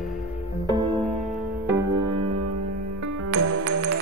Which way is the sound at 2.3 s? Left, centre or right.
Right.